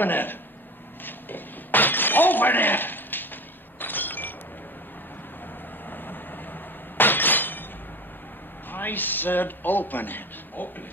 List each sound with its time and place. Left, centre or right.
0.0 s speech: left
1.0 s breaking: left
3.8 s a sound: left
7.0 s glass: left
8.7 s a man's voice: left